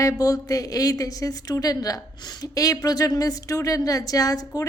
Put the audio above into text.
বলতে এই দেশের স্টুডেন্টরা, এই প্রজন্মের স্টুডেন্টরা যা করে।